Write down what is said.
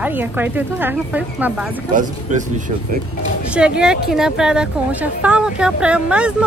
R$ 48, não foi uma básica. Quase o preço de encher o tanque. Cheguei aqui na Praia da Concha, falam que é a praia mais